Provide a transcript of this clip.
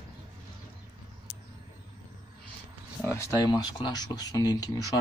Ăsta e masculașul, sunt din Timișoara.